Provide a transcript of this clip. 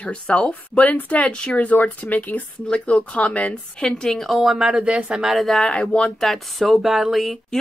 herself. But instead, she resorts to making slick little comments, hinting, oh, I'm out of this, I'm out of that, I want that so badly. You